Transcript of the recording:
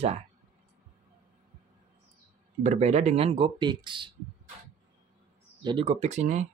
Berbeda dengan GoPix. Jadi GoPix ini